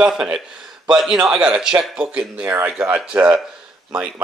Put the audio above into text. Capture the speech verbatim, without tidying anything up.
Stuff in it. But, you know, I got a checkbook in there. I got uh, my, my